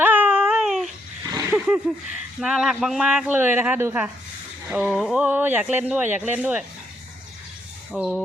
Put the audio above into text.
ย น่ารักมาก ๆ เลยนะคะ ดูค่ะ โอ้โอ้อยากเล่นด้วย อยากเล่นด้วย โอ้